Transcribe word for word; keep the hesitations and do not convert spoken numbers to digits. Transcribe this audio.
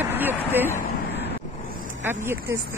Объекты, объекты.